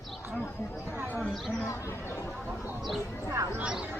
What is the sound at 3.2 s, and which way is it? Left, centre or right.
Speech, right.